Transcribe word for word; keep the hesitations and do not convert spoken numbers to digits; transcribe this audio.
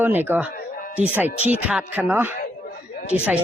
นี่ก็ที่ใส่ที่ทัดค่ะเนาะ ที่ใส่。